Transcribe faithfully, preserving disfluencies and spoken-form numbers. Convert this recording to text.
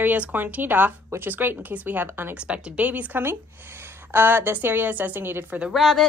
Area is quarantined off, which is great in case we have unexpected babies coming. Uh, this area is designated for the rabbit.